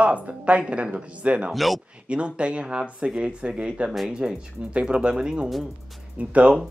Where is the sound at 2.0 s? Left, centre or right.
Right.